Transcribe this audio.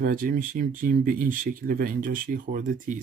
متوجه می‌شیم جیم به این شکله و اینجاش یه خورده تیز.